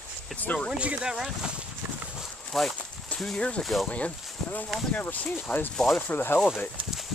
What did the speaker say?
It's still When did you get that, Ryan? Like 2 years ago, man. I don't think I've ever seen it. I just bought it for the hell of it.